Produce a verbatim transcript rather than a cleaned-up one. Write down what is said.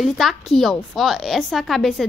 Ele tá aqui, ó. Essa cabeça.